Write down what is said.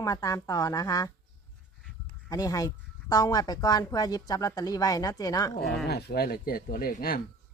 มาตามต่อนะคะ อันนี้ให้ต้องไว้ไปก่อนเพื่อหยิบจับลอตเตอรี่ไว้นะเจเนาะ โอ้ออกมาสวยเลยเจ๊ตัวเลขงาม